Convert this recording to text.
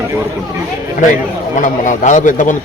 కోరుకుంటున్నాం. అంటే మనం దాదాపు ఎంతమంది?